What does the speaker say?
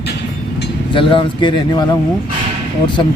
जलगांव के रहने वाला हूँ और।